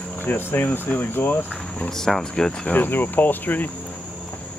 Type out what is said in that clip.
She has stainless steel exhaust. Well, it sounds good too. She has new upholstery.